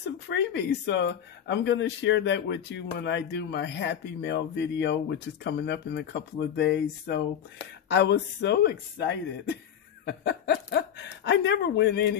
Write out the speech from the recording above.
Some freebies. So I'm going to share that with you when I do my Happy Mail video, which is coming up in a couple of days. So I was so excited. I never win any.